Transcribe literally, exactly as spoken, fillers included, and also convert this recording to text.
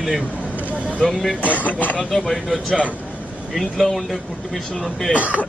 లేవు. తొమ్మిది కట్టుగుడ్డలతో బయట వచ్చారు. ఇంట్లో ఉండే కుట్టు మిషన్లు ఉంటే.